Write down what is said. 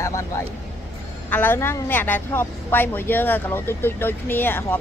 បានវាយ ឥឡូវហ្នឹងអ្នកដែលធ្លាប់វាយមួយយើងគីឡូទុយទុយដូចគ្នារាប់។